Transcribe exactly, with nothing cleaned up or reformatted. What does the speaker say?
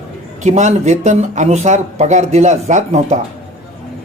किमान वेतन अनुसार पगार दिला जात नव्हता.